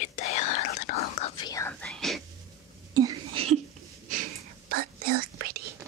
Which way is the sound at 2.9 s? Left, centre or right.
Centre.